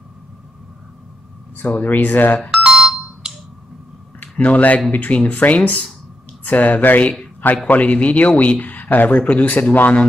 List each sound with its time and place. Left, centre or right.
1.6 s speech: left
2.5 s ringtone: centre
4.2 s a man's voice: left